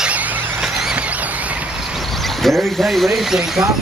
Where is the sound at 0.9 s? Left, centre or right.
Right.